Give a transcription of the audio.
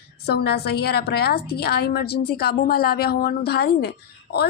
સૌના સહિયારા પ્રયાસથી આ ઇમરજન્સી કાબૂમાં લાવ્યા હોવાનું ધારીને ઓલ.